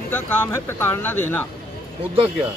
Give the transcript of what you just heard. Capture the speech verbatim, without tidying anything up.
इनका काम है प्रताड़ना देना। मुद्दा क्या है?